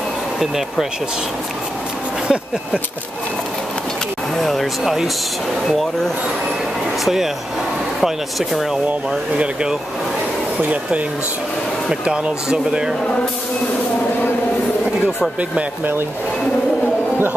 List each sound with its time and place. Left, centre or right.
0.4 s speech: centre
2.2 s speech: centre
4.4 s speech: centre
8.0 s speech: centre
9.1 s speech: centre
10.6 s speech: right
11.9 s speech: centre